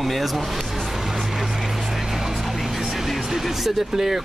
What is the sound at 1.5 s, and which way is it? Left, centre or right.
Music, centre.